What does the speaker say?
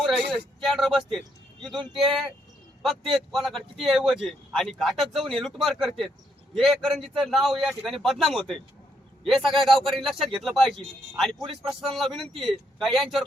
स्टँडवर बसतेत, इथून ते बघतेत कोणाकडे किती ऐवज आहे आणि घाटात जाऊन हे लुटमार करतेत. हे करंजीचं नाव या ठिकाणी बदनाम होतंय. हे सगळ्या गावकऱ्यांनी लक्षात घेतलं पाहिजे आणि पोलीस प्रशासनाला विनंती आहे का यांच्यावर.